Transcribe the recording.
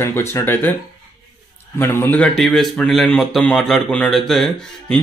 వచ్చినట్టయితే మనం ముందుగా టీవీఎస్ బండి లైన్ మొత్తం మాట్లాడుకున్నట్టయితే.